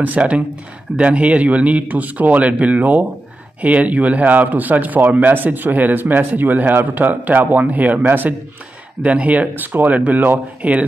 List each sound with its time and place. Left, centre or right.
0.0 s speech: centre